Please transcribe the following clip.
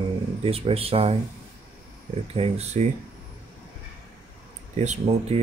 This website, you can see this